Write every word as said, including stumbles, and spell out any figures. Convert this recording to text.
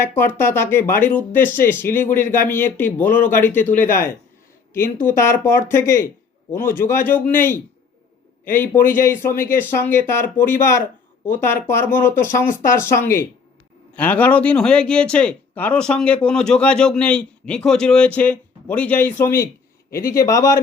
এক কর্তা তাকে বাড়ির উদ্দেশ্যে শিলিগুড়ির গামী একটি বোলেরো গাড়িতে তুলে দেয়, কিন্তু তারপর থেকে কোনো যোগাযোগ নেই এই পরিযায়ী শ্রমিকের সঙ্গে তার পরিবার ও তার কর্মরত সংস্থার সঙ্গে। এগারো দিন হয়ে গিয়েছে, কারো সঙ্গে কোনো যোগাযোগ নেই, নিখোঁজ রয়েছে পরিযায়ী শ্রমিক। এদিকে বাবার।